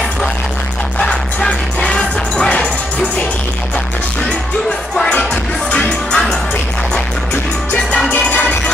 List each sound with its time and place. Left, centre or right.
0.9 s music: centre
5.1 s music: left
8.1 s music: left